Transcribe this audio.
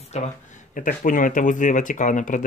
Я так понял, это возле Ватикана продают.